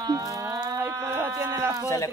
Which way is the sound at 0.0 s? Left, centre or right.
Right.